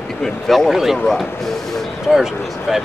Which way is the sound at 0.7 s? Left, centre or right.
Centre.